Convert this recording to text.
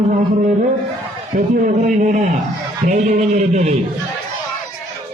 అవసరం లేదు. ప్రతి ఒక్కరికి కూడా ప్రైజ్ ఇవ్వడం జరుగుతుంది.